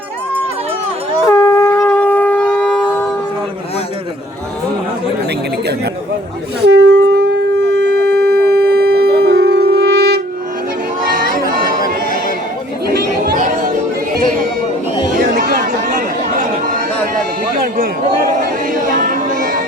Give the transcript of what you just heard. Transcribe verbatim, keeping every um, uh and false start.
இங்க நிக்காங்க.